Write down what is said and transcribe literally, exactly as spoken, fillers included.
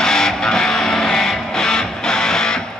(no speech)